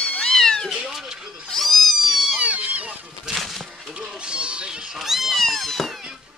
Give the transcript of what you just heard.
To be honored with a star in Hollywood's Walk of Fame, the world's most famous sidewalk, is a tribute.